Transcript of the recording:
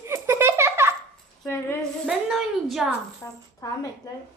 Ver ver ver. Ben de oynayacağım. Tamam, tamam bekle.